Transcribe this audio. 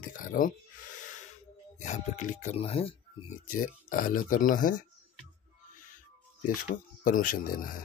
दिखा रहा हूँ। यहाँ पे क्लिक करना है, नीचे अलो करना है, फिर इसको परमिशन देना है।